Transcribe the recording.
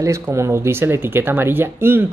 Como nos dice la etiqueta amarilla.